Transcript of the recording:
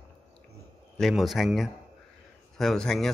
Lên màu xanh nhé. Xoay màu xanh nhé.